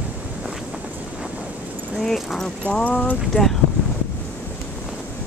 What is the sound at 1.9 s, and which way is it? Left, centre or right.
Speech, centre.